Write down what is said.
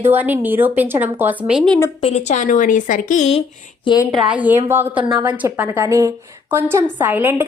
అని నిరూపించడం కోసమే నిన్ను పిలిచాను అనేసరికి, ఏంట్రా ఏం వాగుతున్నావని చెప్పాను కానీ కొంచెం సైలెంట్.